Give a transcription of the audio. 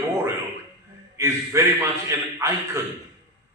Memorial is very much an icon.